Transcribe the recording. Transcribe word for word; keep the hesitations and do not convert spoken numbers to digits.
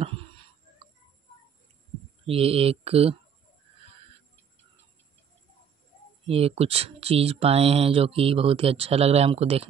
ये एक ये कुछ चीज पाए हैं जो की बहुत ही अच्छा लग रहा है हमको देखने।